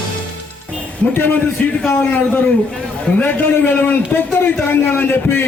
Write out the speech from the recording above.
ముఖ్యమంత్రి సీటు కావాలని అడుగుతారు, రెడ్లను వెలమని తొక్కరు ఈ తెలంగాణ అని చెప్పి.